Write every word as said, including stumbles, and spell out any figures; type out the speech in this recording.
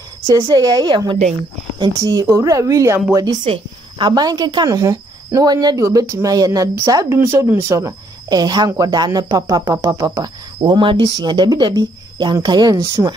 Seesei yɛyɛ yɛn ho dɛn? Nti Owura William Boadi sɛ aban keka ne ho na wɔnyɛ deɛ obetumi ayɛ na saa dumsɔ dumsɔ no ɛha nkwadaa no papapapapa wɔn adesua. Dabi dabi, yɛanka yɛnsu a.